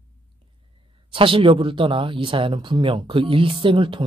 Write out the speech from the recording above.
사실 여부를 떠나 이사야는 분명 그 일생을 통해